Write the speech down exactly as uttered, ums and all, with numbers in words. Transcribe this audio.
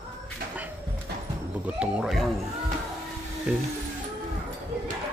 Bergotong royong. Okay.